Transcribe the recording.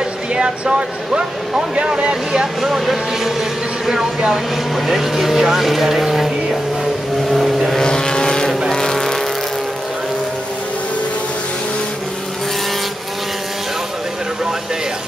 To the outside. Well, I'm going out here. But this is where I'm going. We need to give Charlie that extra gear. We do. And I think that right there.